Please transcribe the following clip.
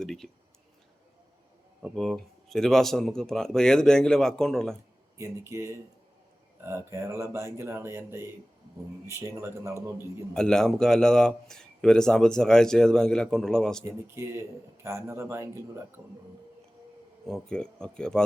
ഇരിക്കും. അപ്പോൾ ശരി പാസ്റ്റർ, നമുക്ക് ഇപ്പോൾ ഏത് ബാങ്കിലാണ് അക്കൗണ്ടുള്ളത്? എനിക്ക് കേരള ബാങ്കിലാണ് എന്റെ ഈ വിഷയങ്ങളൊക്കെ നടന്നുകൊണ്ടിരിക്കുന്നത്. അല്ല, നമുക്ക് അല്ലാതെ ഇവരെ സാമ്പത്തിക സഹായിച്ച ഏത് ബാങ്കിലെ അക്കൗണ്ടുള്ള പാസ്റ്റർ? എനിക്ക് കാനറ ബാങ്കിൽ ഒരു അക്കൗണ്ടുണ്ട്. ഓക്കെ. അപ്പോൾ.